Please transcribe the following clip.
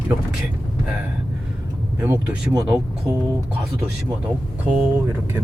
이렇게 묘목도 심어 놓고 과수도 심어 놓고 이렇게.